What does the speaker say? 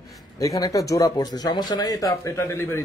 এখানে একটা জোড়া পড়ছে, সমস্যা নাই, এটা ডেলিভারি।